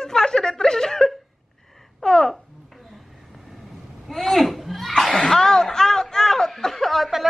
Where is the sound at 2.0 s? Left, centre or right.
Centre.